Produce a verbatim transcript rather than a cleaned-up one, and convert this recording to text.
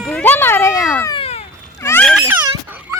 ಬಿಡ ಮಾರಾಯ.